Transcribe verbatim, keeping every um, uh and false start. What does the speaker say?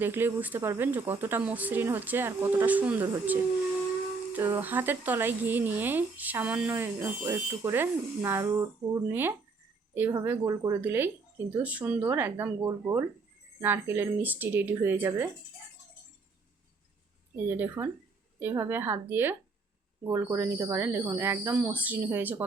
দেখলেই বুঝতে পারবেন যে কতটা মসৃণ হচ্ছে আর কতটা সুন্দর হচ্ছে। তো হাতের তলায় ঘি নিয়ে সামান্য একটু করে নাড়ুর পুর নিয়ে এইভাবে গোল করে দিলেই কিন্তু সুন্দর একদম গোল গোল নারকেলের মিষ্টি রেডি হয়ে যাবে। এই যে দেখুন, এভাবে হাত দিয়ে গোল করে নিতে পারেন। দেখুন একদম মসৃণ হয়েছে।